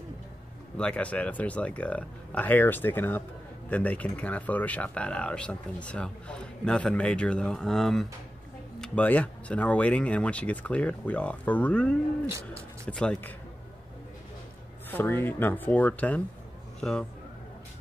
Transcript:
Like I said, if there's like a hair sticking up, then they can kind of Photoshop that out or something. So nothing major though. But yeah, so now we're waiting, and once she gets cleared, we are free. It's like 4:10. So.